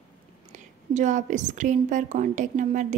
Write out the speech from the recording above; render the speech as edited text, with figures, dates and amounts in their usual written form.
जो आप स्क्रीन पर कॉन्टैक्ट नंबर।